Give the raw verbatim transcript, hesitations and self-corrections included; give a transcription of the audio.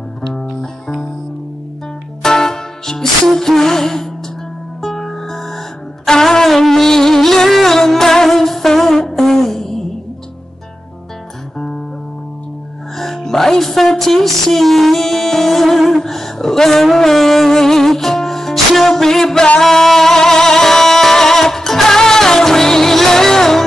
She's so glad I relive my fate. My fate is here, awake, she'll be back. I relive.